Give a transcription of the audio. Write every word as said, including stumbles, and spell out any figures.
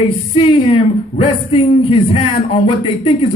They see him resting his hand on what they think is